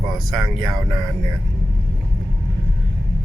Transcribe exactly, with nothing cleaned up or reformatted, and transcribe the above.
ก่อสร้างยาวนานเนี่ย